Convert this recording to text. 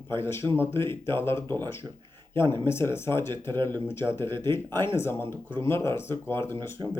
Paylaşılmadığı iddiaları dolaşıyor. Yani mesele sadece terörle mücadele değil, aynı zamanda kurumlar arası koordinasyon ve